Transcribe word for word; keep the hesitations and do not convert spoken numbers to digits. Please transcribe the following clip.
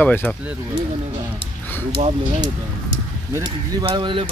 भाई साहब? रुबाब लेना ये। मेरे पिछली बार वाले।